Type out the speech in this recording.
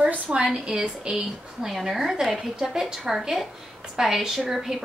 First one is a planner that I picked up at Target. It's by Sugar Paper.